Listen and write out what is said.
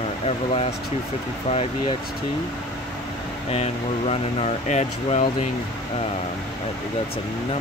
Everlast 255 EXT, and we're running our edge welding. That's a